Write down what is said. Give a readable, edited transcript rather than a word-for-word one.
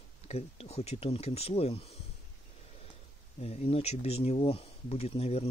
Хоть и тонким слоем, иначе без него будет, наверное,